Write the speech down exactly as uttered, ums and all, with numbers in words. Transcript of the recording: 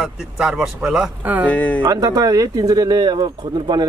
चार वर्ष पहिला। अन्त त यही तिनजुरेले अब खोज्नु पर्ने।